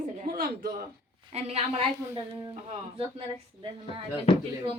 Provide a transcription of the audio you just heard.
শুনলাম তো। এমনি আমার আইফোনটা যত্নে রাখছি, দেখো না, iPhone 15 Pro।